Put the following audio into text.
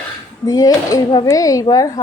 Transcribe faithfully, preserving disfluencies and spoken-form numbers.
দিয়ে এইভাবে এইবার।